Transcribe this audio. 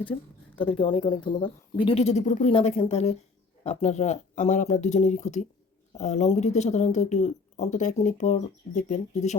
তাদেরকে অনেক অনেক ধন্যবাদ। ভিডিওটি যদি পুরোপুরি না দেখেন তাহলে আপনার আমার আপনার দুজনেরই ক্ষতি। লং ভিডিওতে সাধারণত একটু অন্তত 1 মিনিট পর দেখবেন যদি।